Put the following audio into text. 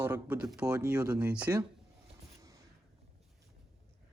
40 буде по одній одиниці.